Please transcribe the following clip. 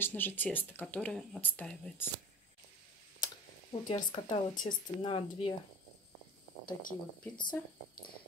Конечно же, тесто, которое отстаивается. Вот я раскатала тесто на две такие вот пиццы.